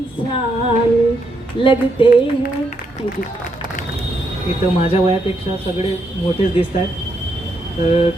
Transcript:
इंसान लगते हैं. Thank you. इथं माझ्या वयापेक्षा सगळे मोठेच दिसत आहेत, तर.